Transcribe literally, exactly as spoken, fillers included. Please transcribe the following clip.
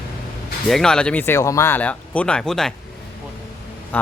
เดี๋ยวอีกหน่อยเราจะมีเซลล์พม่าแล้ว พูดหน่อยพูดหน่อย